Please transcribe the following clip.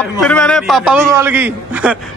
फिर मैंने पापा को कॉल की।